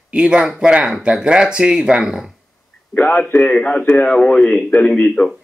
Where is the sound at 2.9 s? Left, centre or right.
Left.